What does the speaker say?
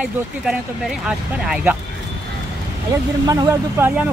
दोस्ती करें तो मेरे हाथ पर आएगा। एक दिन मन हुआ दोपहरिया में।